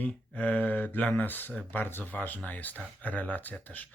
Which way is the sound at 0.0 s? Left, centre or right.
Left.